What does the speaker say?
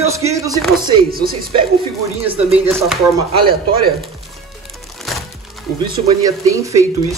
Meus queridos, e vocês? Vocês pegam figurinhas também dessa forma aleatória? O Vício Mania tem feito isso.